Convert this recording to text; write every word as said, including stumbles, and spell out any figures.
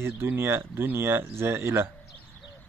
الدنيا دنيا زائلة.